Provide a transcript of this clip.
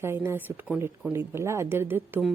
ಕಾಯಿನ ಸುಟ್ಕೊಂಡು ಇಟ್ಕೊಂಡಿದ್ವಲ್ಲ, ಅದರದ್ದು ತುಂಬ.